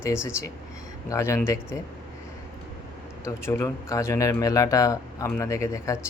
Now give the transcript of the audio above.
এসেছি গাজন দেখতে। তো চলুন গাজনের মেলাটা আপনাদেরকে দেখাচ্ছি।